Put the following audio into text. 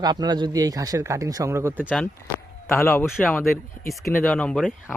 আপনারা যদি এই ঘাসের কাটিং সংগ্রহ করতে চান তাহলে অবশ্যই আমাদের স্ক্রিনে দেওয়া নম্বরে।